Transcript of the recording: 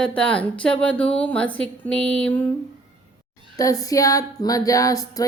ताञ्च वधूमसिक्नीं. తస్యాత్మజాస్త్వయి.